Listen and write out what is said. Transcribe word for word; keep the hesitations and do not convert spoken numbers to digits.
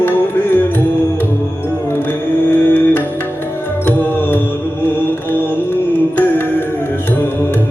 মনে মনে কর্ম অন্বেষণ।